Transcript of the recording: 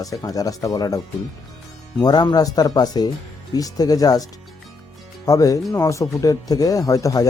পাশে, কাঁচা রাস্তা বলাটা ভুল, মোরাম রাস্তার পাশে পিচ থেকে জাস্ট হবে 900 ফুটের থেকে হয়তো 1000।